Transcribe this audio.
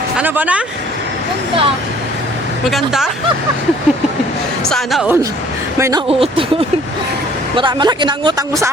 Ano ba na? Ganda. Maganda? Sana all. May nauutong. Marami malaki ng utang mo sa